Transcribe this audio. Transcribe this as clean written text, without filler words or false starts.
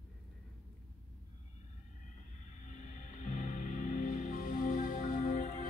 (no speech)